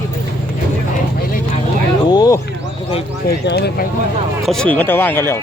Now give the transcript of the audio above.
โอ้ เขาซื้อกันแต่ว่านกันแล้ว